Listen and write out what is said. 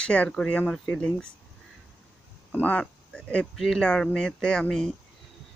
Share করি আমার feelings. আমার এপ্রিল আর মেতে আমি।